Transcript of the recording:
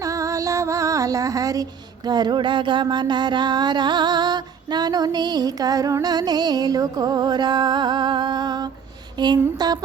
వాలహరి గరుడ గమనరారా నను నీ కరుణ నేలుకోరా. ఇంత.